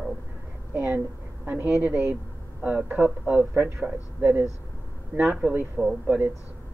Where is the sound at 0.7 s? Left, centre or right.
Right.